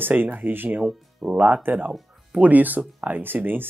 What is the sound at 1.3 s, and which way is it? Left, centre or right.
Speech, right.